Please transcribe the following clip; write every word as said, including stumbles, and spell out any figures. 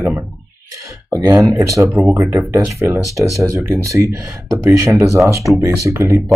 Ligament. Again, it's a provocative test, Phalen's test. As you can see, the patient is asked to basically